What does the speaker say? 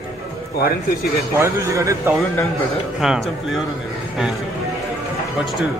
Foreign sushi కంటే. Foreign Sushee కంటే 1000 times better. కొంచెం ఫ్లేవర్ ఉంది, బట్ స్టిల్.